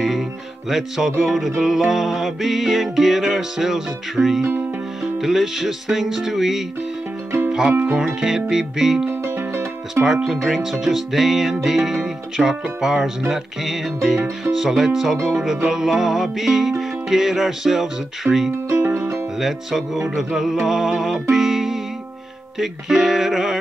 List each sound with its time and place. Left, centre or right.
0.0 s music: centre
8.0 s music: centre
9.0 s music: right
10.0 s music: centre
18.7 s music: right
19.4 s music: centre